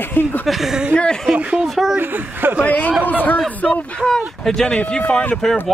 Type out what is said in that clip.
Your ankles hurt? My ankles hurt so bad. Hey Jenny, if you find a pair of